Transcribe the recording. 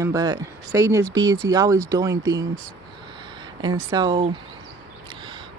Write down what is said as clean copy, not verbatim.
But Satan is busy, always doing things. And so